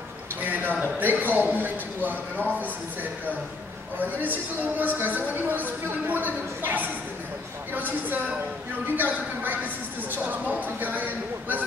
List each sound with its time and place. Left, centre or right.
0.4 s a sound: right
0.7 s a man's voice: right
4.0 s speech: right